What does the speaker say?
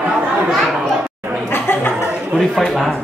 Who did he fight last?